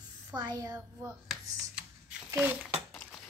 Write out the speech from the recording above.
Fireworks. Okay.